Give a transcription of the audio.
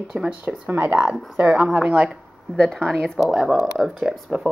Too much chips for my dad. So I'm having like the tiniest bowl ever of chips before.